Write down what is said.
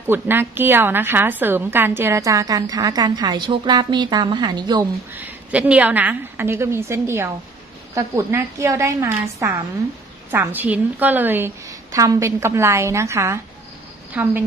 กุดหน้าเกี้ยวนะคะ เสริมการเจรจาการค้าการขายโชคลาภเมตตามหานิยม เส้นเดียวนะ อันนี้ก็มีเส้นเดียว ตะกรุดหน้าเกี้ยวได้มา สามชิ้นก็เลยทำเป็นกำไลนะคะ ทำเป็น